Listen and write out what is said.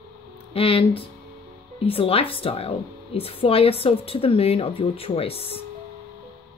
And his lifestyle is fly yourself to the moon of your choice.